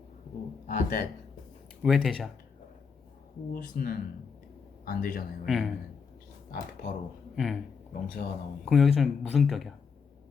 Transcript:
Who, 아, that. 왜 that이야? Whose는 안 되잖아요. 왜냐면 앞에 바로 명사가 나오니까. 그럼 여기서는 무슨 격이야?